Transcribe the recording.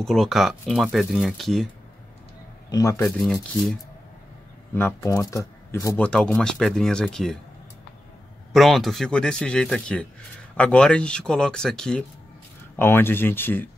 Vou colocar uma pedrinha aqui, uma pedrinha aqui na ponta e vou botar algumas pedrinhas aqui. Pronto, ficou desse jeito aqui. Agora a gente coloca isso aqui aonde a gente